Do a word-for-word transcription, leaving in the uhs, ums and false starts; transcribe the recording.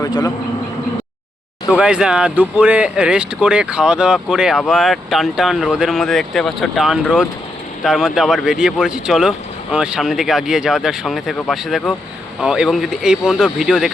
চলো। তো গাইজ, দুপুরে রেস্ট করে খাওয়া দাওয়া করে আবার টান টান রোদের মধ্যে দেখতে পাচ্ছ টান রোদ, তার মধ্যে আবার বেরিয়ে পড়েছি। চলো সামনের দিকে আগিয়ে যাওয়া যাক, সঙ্গে থেকো, পাশে দেখো। এবং যদি এই পর্যন্ত ভিডিও দেখে।